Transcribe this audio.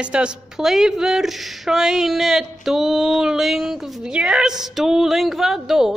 Estas plej verŝajne dulingva. Jes, dulingva. Do,